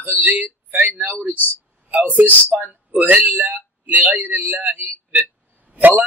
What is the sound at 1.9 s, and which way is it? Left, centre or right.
A man's voice, right.